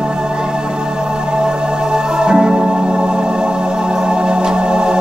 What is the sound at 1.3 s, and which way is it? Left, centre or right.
Music, right.